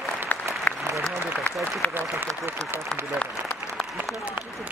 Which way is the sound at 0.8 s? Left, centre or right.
Right.